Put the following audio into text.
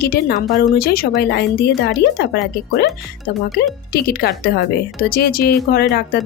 টিকিটের নাম্বার অনুযায়ী সবাই লাইন দিয়ে দাঁড়িয়ে তারপর এক এক করে তোমাকে টিকিট কাটতে হবে। তো যে যে ঘরে ডাক্তার।